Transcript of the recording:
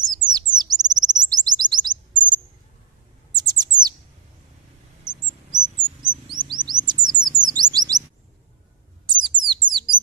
(no speech)